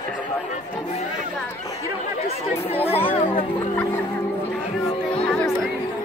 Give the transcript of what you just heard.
You don't have to stay.